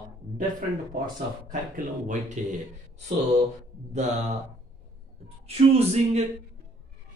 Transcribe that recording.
Different parts of curriculum vitae. So the choosing.